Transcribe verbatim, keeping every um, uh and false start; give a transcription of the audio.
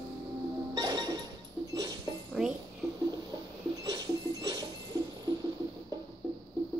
Right?